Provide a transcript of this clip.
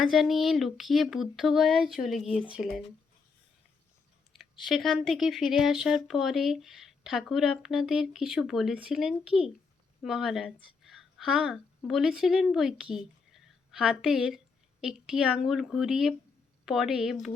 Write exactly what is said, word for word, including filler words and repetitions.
জানিয়ে লুকিয়ে বুদ্ধগয়ায় চলে গিয়েছিলেন। সেখান থেকে ফিরে আসার পরে ঠাকুর আপনাদের কিছু বলেছিলেন কি? মহারাজ, হাঁ, বলেছিলেন বই কি। হাতের একটি আঙুল ঘুরিয়ে পরে।